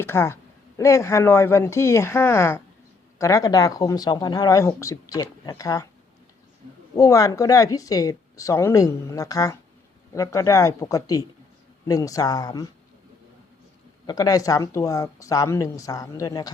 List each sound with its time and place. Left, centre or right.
0.0 s speech: centre
6.9 s speech: centre
14.1 s speech: centre